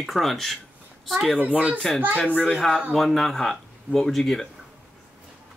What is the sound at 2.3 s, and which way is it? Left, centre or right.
Speech, left.